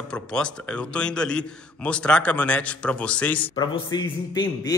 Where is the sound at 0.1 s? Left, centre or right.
Centre.